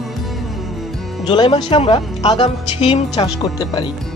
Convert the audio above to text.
জুলাই মাসে আমরা আগাম ছিম চাষ করতে পারি।